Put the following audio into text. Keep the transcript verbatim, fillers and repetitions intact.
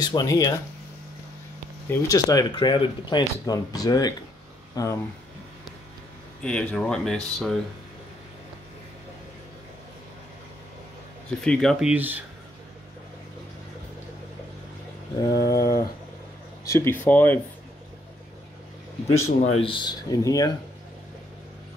This one here, yeah, it was just overcrowded. The plants had gone berserk. Um, yeah, it was a right mess. So there's a few guppies. Uh, should be five bristlenose in here.